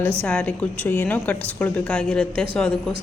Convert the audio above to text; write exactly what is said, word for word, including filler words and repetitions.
ಸ್ಯಾರಿ ಕುಚ್ಚು ಏನೋ ಕಟ್ಟಿಸ್ಕೊಳ್ಬೇಕಾಗಿರುತ್ತೆ. ಸೊ ಅದಕ್ಕೋಸ್ಕರ.